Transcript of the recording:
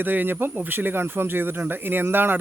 കഴിഞ്ഞപ്പം officially confirm ചെയ്തിട്ടുണ്ട്. ഇനി എന്താണ്